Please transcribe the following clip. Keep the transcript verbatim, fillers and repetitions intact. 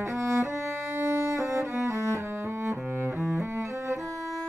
(no speech)